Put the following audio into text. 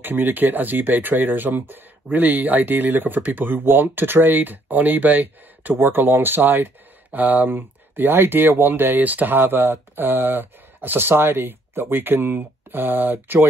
Communicate as eBay traders. I'm really ideally looking for people who want to trade on eBay to work alongside. The idea one day is to have a society that we can join.